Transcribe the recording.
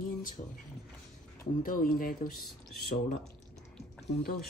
烟稠，红豆应该都是熟了，红豆。